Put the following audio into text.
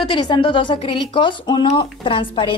Utilizando dos acrílicos, uno transparente.